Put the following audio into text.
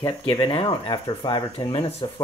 Kept giving out after 5 or 10 minutes of